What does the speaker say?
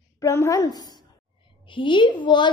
Paramhans. He was